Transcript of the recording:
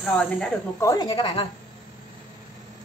Rồi mình đã được một cối rồi nha các bạn ơi.